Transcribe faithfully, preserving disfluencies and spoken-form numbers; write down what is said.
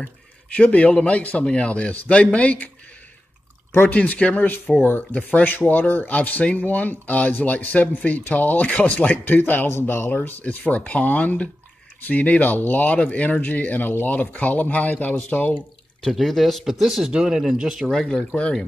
Should be able to make something out of this. They make protein skimmers for the freshwater. I've seen one. Uh, it's like seven feet tall. It costs like two thousand dollars. It's for a pond. So you need a lot of energy and a lot of column height, I was told, to do this. But this is doing it in just a regular aquarium.